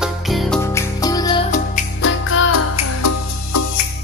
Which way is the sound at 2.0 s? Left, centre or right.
Left.